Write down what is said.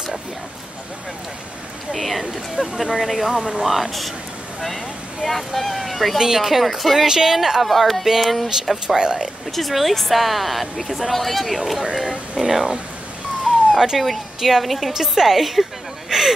Stuff. Yeah. And then we're gonna go home and watch Breaking The Dawn Part 2. conclusion of our binge of Twilight. Which is really sad because I don't want it to be over. I know. Audrey, do you have anything to say?